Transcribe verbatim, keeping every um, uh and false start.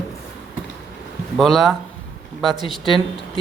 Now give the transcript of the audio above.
Bhola bus stand.